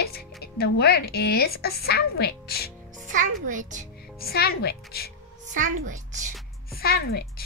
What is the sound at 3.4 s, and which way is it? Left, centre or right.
Speech, right.